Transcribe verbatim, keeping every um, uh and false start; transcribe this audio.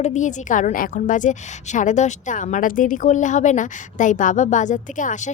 দিয়েছি, কারণ এখন বাজে সাড়ে দশটা, আমার আর দেরি করলে হবে না। তাই বাবা বাজার থেকে আসার।